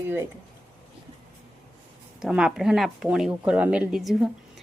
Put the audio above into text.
હોય તો. આમાં આપણે હે ને આ પોણી ઉકળવા મેલી દીધું.